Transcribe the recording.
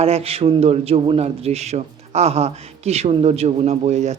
আর এক সুন্দর যমুনার দৃশ্য। আহা, কি সুন্দর যমুনা বয়ে যাচ্ছে।